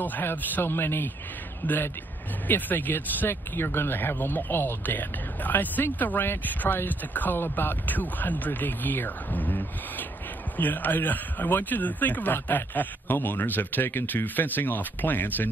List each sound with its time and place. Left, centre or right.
0.0 s speech: left
1.6 s speech: left
3.3 s speech: left